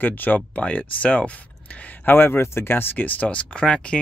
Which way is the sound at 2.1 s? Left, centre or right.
Left.